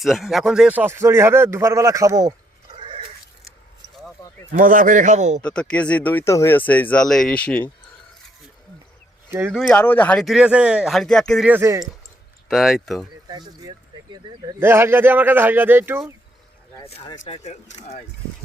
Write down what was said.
এখন যে চচ্চড়ি হবে দুপুরবেলা খাবো, মজা করে খাবো। তো কেজি 2 তো হয়েছে এই জালে ইসি। কেজি 2, আরো যে হাঁড়ি তুলিয়েছে, হাঁড়িতে 1 কেজি রয়েছে। তাই তো। দে হাঁড়িটা দে আমার কাছে, হাঁড়িটা দে একটু।